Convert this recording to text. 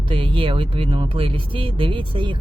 Є у відповідному плейлісті, дивіться їх.